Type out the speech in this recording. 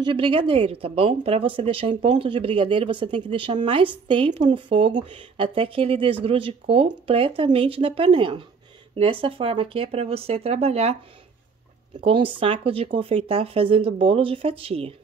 De brigadeiro, tá bom? Para você deixar em ponto de brigadeiro, você tem que deixar mais tempo no fogo até que ele desgrude completamente da panela. Nessa forma aqui é para você trabalhar com um saco de confeitar fazendo bolo de fatia.